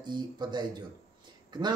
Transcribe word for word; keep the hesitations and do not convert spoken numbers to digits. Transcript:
И подойдет. К нам.